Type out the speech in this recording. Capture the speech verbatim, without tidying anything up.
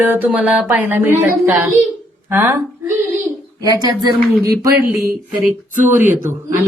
तुम्हाला पाहायला मिळतात का? हा, याच्यात जर मुंगी पडली तर एक चोर येतो आणि.